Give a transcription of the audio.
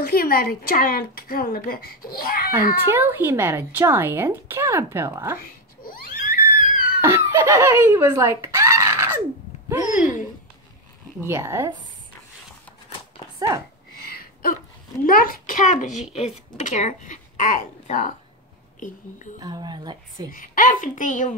He met a giant caterpillar. Until he met a giant caterpillar. He was like, ah! Yes. So. Not cabbage is bigger and the. All right, let's see. Everything.